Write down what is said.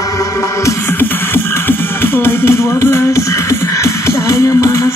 Lighting 12, cahaya mana?